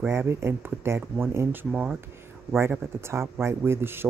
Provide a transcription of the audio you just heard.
Grab it and put that 1 inch mark right up at the top, right where the shoulder.